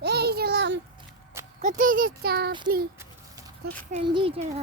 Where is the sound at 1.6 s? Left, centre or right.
Right.